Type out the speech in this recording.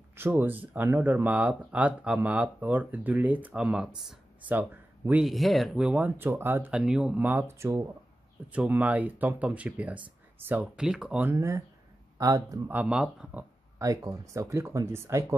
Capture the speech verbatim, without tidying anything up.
Choose another map, add a map, or delete a maps. So we here we want to add a new map to to my TomTom G P S. So click on add a map icon. So click on this icon.